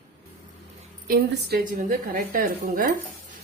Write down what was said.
இந்த ஸ்டேஜ் வந்து கரெக்டாக இருக்குங்க.